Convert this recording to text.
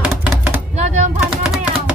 เราเดิมพันว่าไม่เอา